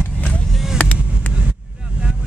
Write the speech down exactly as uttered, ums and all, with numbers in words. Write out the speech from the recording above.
Right there. Shoot out that way.